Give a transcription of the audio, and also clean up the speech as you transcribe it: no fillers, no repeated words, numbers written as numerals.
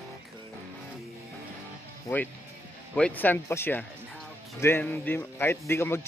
White sand pa siya. Then, kahit di ka mag